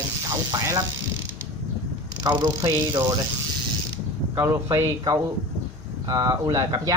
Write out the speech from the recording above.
Cẩu khỏe lắm. Câu rô phi đồ đây, câu rô phi, câu UL cảm giác.